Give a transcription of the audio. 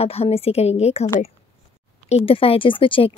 अब हम इसे करेंगे कवर। एक दफ़ा एजेस को चेक।